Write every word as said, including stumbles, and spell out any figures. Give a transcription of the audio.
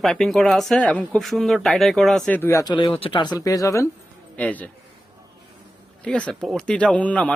Piping করা আছে এবং খুব সুন্দর টাইডাই করা আছে। দুই আঁচলে হচ্ছে টার্সেল পেয়ে যাবেন। এই যে, ঠিক আছে, প্রতিটা ওড়না।